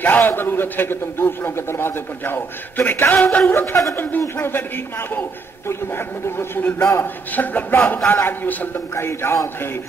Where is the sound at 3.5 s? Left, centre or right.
Left.